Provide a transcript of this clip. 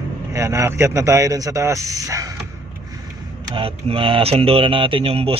Ayan, aakyat na tayo dun sa taas. At masundo na natin yung bus.